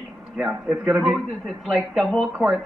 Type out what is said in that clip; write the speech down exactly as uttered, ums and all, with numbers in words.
Yeah, it's gonna be. Hoses, it's like the whole court.